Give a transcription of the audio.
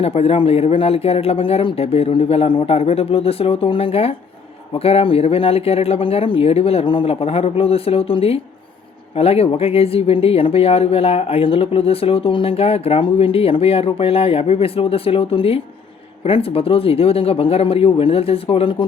10 గ్రాముల 24 క్యారెట్ల బంగారం 72,160 రూపాయల దశలు అవుతూ ఉండగా, 1 గ్రాము 24 క్యారెట్ల బంగారం 7,216 రూపాయల దశలు అవుతుంది. అలాగే 1 కేజీ వెండి 86,500 రూపాయల దశలు అవుతూ ఉండగా, గ్రాము వెండి 86 రూపాయల 50 పైసల దశలు అవుతుంది. ఫ్రెండ్స్, ప్రతిరోజు ఇదే విధంగా బంగారం మరియు వెండి ధరలు తెలుసుకోవాలనుకుంటే.